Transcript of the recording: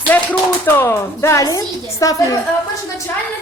Це круто! Далі. Став мені. Першоначальна.